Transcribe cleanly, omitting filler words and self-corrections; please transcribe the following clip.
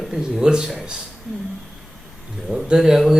It is your choice. ಜವಾಬ್ದಾರಿ ಯಾವಾಗ.